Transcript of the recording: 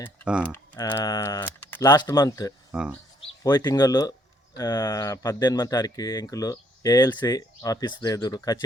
Last month ಪೋಯ್ ತಿಂಗಳು 18 ತಾರೀಕು ಎಂಕುಲು ALC office ಎದುರು.